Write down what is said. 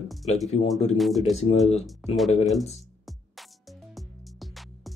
Like if you want to remove the decimal and whatever else.